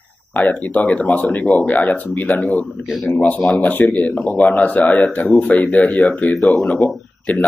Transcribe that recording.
Ayat kita nggih termasuk niku nggih ayat 9 niku nggih sing masuk masyhur nggih napa wa naza'a yadahu fa idza hiya bayda'u napa.